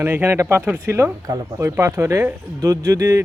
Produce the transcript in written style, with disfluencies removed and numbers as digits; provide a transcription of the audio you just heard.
মানে এখানে একটা পাথর ছিল, কালো পাথর। ওই পাথরে দুধ যদি